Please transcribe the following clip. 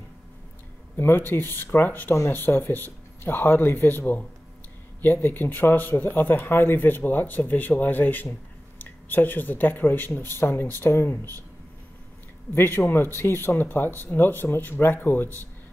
The motifs scratched on their surface are hardly visible, yet they contrast with other highly visible acts of visualization, such as the decoration of standing stones. Visual motifs on the plaques are not so much records